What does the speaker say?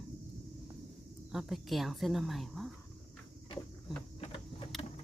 เอาไปแกงเส้นใหม่วะ